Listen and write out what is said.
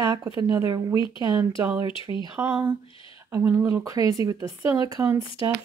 Back with another weekend Dollar Tree haul. I went a little crazy with the silicone stuff.